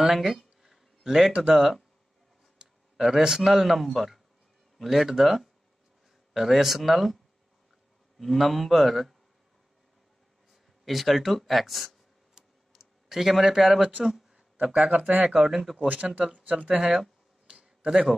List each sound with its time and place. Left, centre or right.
0.0 s a sound: centre
1.3 s speech: right
3.0 s a man's voice: centre
8.2 s a man's voice: centre
10.5 s speech: centre
12.4 s a sound: centre
14.9 s speech: right
15.4 s a man's voice: centre
16.3 s speech: right
16.6 s speech: centre
17.5 s a sound: centre